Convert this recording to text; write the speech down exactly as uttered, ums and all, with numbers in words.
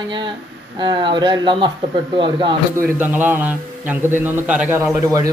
അവരെല്ലാം നഷ്ടപ്പെട്ടു, അവർക്ക് ആകെ ദുരിതങ്ങളാണ്, ഞങ്ങൾക്ക് ഇതിൽ നിന്നൊന്ന് കരകയറാനുള്ളൊരു വഴി.